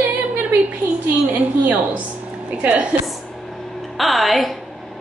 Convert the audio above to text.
Today I'm gonna be painting in heels because I